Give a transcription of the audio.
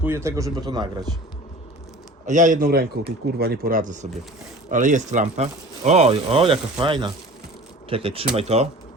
Tego, żeby to nagrać. A ja jedną ręką tu kurwa nie poradzę sobie. Ale jest lampa. Oj, o, jaka fajna. Czekaj, trzymaj to.